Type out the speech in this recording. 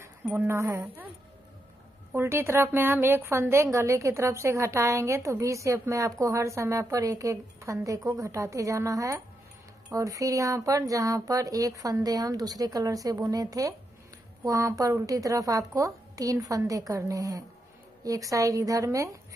बुनना है। उल्टी तरफ में हम एक फंदे गले की तरफ से घटाएंगे, तो वी शेप में आपको हर समय पर एक एक फंदे को घटाते जाना है। और फिर यहाँ पर जहाँ पर एक फंदे हम दूसरे कलर से बुने थे वहाँ पर उल्टी तरफ आपको 3 फंदे करने हैं, एक साइड इधर में।